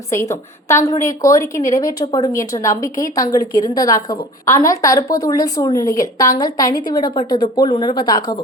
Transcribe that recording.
செய்தும் தங்களுடைய கோரிக்கை நிறைவேற்றப்படும் என்ற நம்பிக்கை தங்களுக்கு இருந்ததாகவும், ஆனால் தற்போதுள்ள சூழ்நிலையில் தாங்கள் தனித்து விடப்பட்டது போல் உணர்வதாகவும்.